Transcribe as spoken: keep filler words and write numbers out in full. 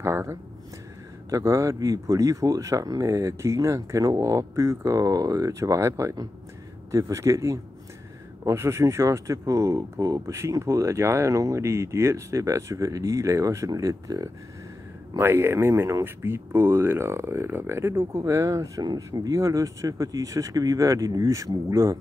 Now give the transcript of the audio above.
Pakker, der gør, at vi på lige fod sammen med Kina kan nå at opbygge og øh, tilvejebringe det forskellige. Og så synes jeg også, det på, på, på sin fod, at jeg er nogle af de, de ældste, i hvert fald lige laver sådan lidt øh, Miami med nogle speedbåde, eller, eller hvad det nu kunne være, sådan, som vi har lyst til, fordi så skal vi være de nye smuglere.